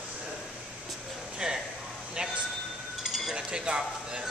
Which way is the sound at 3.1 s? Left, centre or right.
Centre.